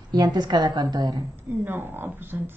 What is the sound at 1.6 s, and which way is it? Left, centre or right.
Speech, right.